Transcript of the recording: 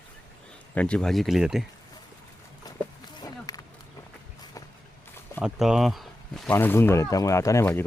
त्यांची भाजी केली जाते. आता पानं जून झाले, त्यामुळे आता नाही भाजी.